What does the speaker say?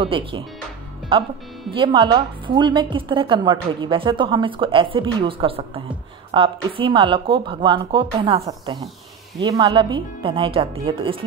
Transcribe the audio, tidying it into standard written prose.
तो देखिए अब ये माला फूल में किस तरह कन्वर्ट होगी। वैसे तो हम इसको ऐसे भी यूज़ कर सकते हैं, आप इसी माला को भगवान को पहना सकते हैं, ये माला भी पहनाई जाती है। तो इसलिए।